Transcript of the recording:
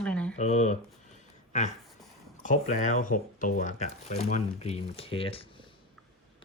เลยนะ เออ อ่ะ ครบแล้ว 6 ตัวกับโปเกมอน Dream Case.